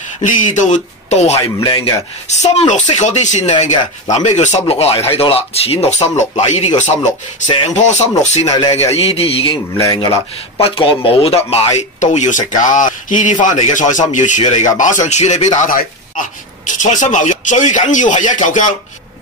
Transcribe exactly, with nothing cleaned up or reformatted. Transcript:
呢度都係唔靚嘅，深綠色嗰啲先靚嘅。嗱，咩叫深綠啊？嗱，睇到啦，淺綠、深綠，嗱，呢啲叫深綠，成棵深綠線係靚嘅，呢啲已經唔靚噶啦。不過冇得買都要食㗎，呢啲翻嚟嘅菜心要處理㗎，馬上處理俾大家睇。啊，菜心牛肉最緊要係一嚿薑。